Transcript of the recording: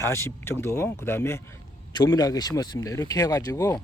40 정도, 그 다음에 조밀하게 심었습니다. 이렇게 해가지고.